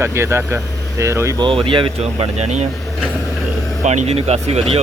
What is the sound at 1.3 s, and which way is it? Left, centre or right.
Speech, right.